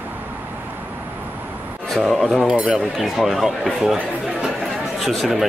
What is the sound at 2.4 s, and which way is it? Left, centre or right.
Speech, right.